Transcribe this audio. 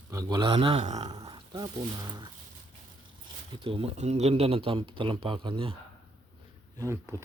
Pag wala na, tapo na. Ito, ang ganda ng talampakan niya. Yan, puti.